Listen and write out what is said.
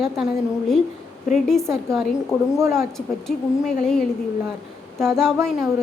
தனது நூலில் பிரிட்டிஷ் சர்க்காரின் கொடுங்கோல் ஆட்சி பற்றி உண்மைகளை எழுதியுள்ளார். தாதாபாய்.